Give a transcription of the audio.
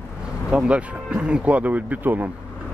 Там дальше укладывают бетоном.